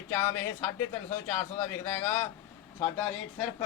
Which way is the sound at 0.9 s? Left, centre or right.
Left.